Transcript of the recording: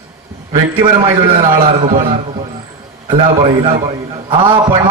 വ്യക്തിപരമായി ചൊല്ലുന്ന ആളാരെന്ന് പറയും, അല്ലാതെ പറയില്ല. ആ.